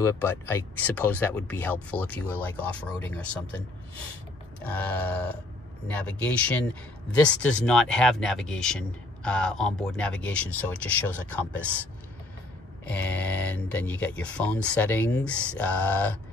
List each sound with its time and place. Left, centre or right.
0.0 s speech: centre